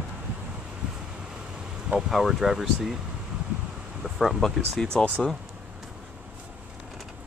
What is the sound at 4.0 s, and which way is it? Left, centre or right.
Speech, centre.